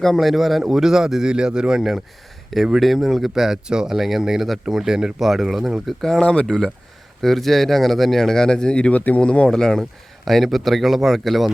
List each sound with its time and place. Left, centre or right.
0.0 s speech: centre
2.7 s speech: centre; by 9.0 s left
9.0 s speech: left
9.2 s speech: left
9.5 s speech: centre
10.2 s speech: centre